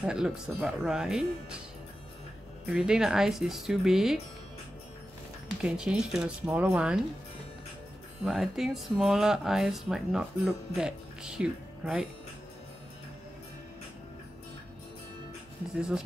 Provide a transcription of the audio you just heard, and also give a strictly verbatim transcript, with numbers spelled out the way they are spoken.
That looks about right. If you think the eyes is too big, you can change to a smaller one. But I think smaller eyes might not look that cute, right? This is a